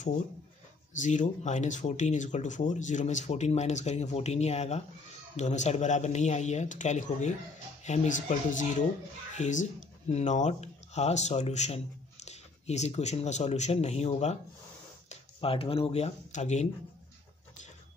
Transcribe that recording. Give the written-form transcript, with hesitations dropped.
4 0 minus 14 is equal to 4, 0 में से 14 minus करेंगे 14 ही आएगा, दोनों साइड बराबर नहीं आई है, तो क्या लिखोगे, m is equal to 0 is not a solution, इस इक्वेशन का सॉल्यूशन नहीं होगा। पार्ट 1 हो गया। अगेन।